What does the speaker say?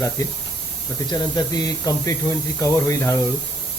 जातील. मग त्याच्यानंतर ती कंप्लीट होईल, ती कवर होईल हळूहळू.